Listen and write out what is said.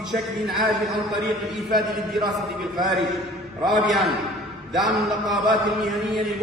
بشكل عاجل عن طريق الإيفاد للدراسة بالخارج. رابعا، دعم النقابات المهنية.